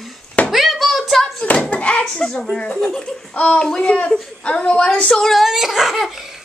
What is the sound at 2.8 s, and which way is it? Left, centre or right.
Speech, centre.